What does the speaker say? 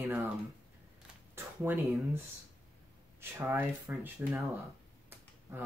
Twinings Chai French Vanilla.